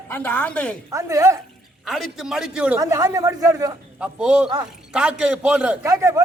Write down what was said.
அந்த ஆந்தையை அடித்து மடித்து விடும். அந்த ஆந்தை மடிச்சு விடும். அப்போ காக்கையை போன்ற காக்கை.